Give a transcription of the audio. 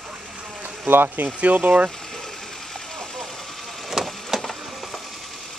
Locking fuel door.